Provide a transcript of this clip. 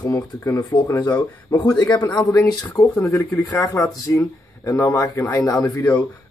Om nog te kunnen vloggen en zo. Maar goed, ik heb een aantal dingetjes gekocht en dat wil ik jullie graag laten zien. En dan maak ik een einde aan de video.